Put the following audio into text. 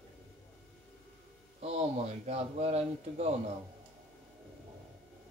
Oh my god, where I need to go now?